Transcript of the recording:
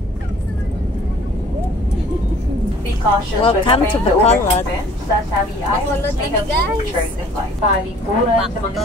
Be cautious. Welcome to Bacolod. Bacolod na guys. Palikuran sa mga.